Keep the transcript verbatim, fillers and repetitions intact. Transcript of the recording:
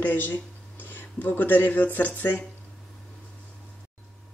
Мрежи. Благодаря ви от сърце!